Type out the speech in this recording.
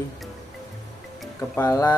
Kepala.